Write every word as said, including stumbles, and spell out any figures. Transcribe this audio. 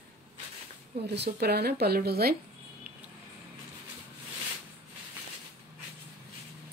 ஒரு சூப்பரான பல்லு டிசைன்.